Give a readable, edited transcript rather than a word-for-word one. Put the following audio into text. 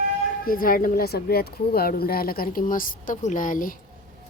हे झाड मला सगळ्यात खूप आवडून राहिलं, कारण की मस्त फुलं आले.